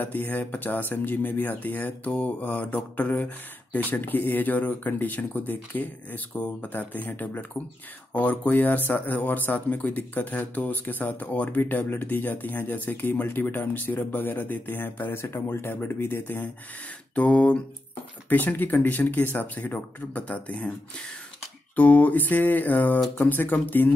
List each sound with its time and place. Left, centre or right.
0.0 s speech: left
17.1 s speech: left
18.3 s speech: left
21.7 s speech: left